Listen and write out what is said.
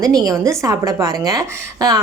நீங்கள் வந்து சாப்பிட பாருங்கள்.